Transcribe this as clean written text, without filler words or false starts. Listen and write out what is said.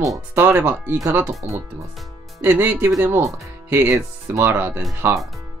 も伝わればいいかなと思ってます。で、ネイティブでも、He is smarter than her.